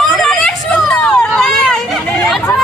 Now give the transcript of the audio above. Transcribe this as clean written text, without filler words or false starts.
অনেক সুন্দর।